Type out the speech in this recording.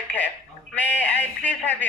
Okay. May I please have your